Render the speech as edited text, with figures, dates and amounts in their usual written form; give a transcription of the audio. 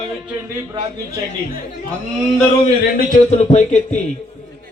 ప్రార్థించండి, ప్రార్థించండి. అందరూ మీ రెండు చేతులు పైకెత్తి.